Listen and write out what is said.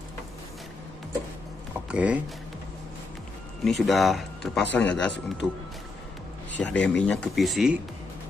Oke, ini sudah terpasang ya guys untuk si HDMI-nya ke PC.